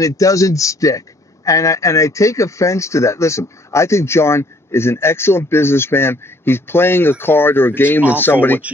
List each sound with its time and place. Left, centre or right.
0.0 s a man's voice: left